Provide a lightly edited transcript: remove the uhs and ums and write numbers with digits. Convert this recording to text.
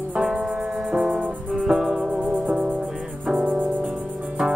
Wind blowing.